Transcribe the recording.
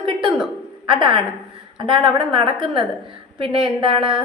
കിട്ടുന്നു. അതാണ് അവിടെ നടക്കുന്നത്. പിന്നെ എന്താണ്?